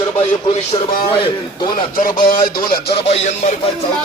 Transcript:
रुपये, 1900 रुपये, 2000 रुपये, 2000 रुपये, एन मार्क.